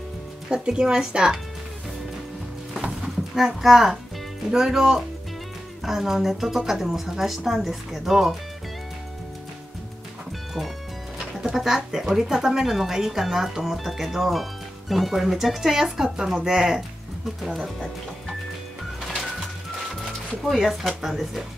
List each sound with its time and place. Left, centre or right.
0.5 s speech: centre
3.0 s a child's voice: centre
11.4 s speech: centre
19.9 s music: centre
20.6 s speech: centre